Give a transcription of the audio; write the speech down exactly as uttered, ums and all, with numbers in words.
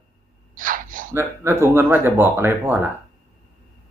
แล้วแล้วถุงเงินว่าจะบอกอะไรพ่อล่ะ